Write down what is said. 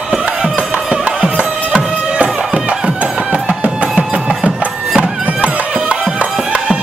(no speech)